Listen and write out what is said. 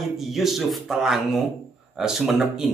Yusuf Talango Sumenep ini.